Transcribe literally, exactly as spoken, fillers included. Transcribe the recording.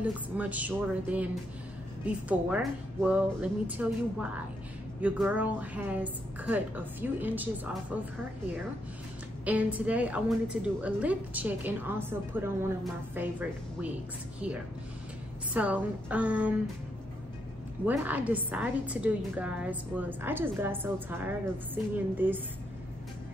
Looks much shorter than before. Well, let me tell you why. Your girl has cut a few inches off of her hair, and today I wanted to do a length check and also put on one of my favorite wigs here. So um what I decided to do, you guys, was I just got so tired of seeing this.